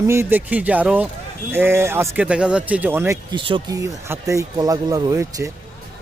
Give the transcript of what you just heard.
আমি দেখি যে আরও আজকে দেখা যাচ্ছে যে অনেক কৃষকই হাতেই কলাগুলো রয়েছে।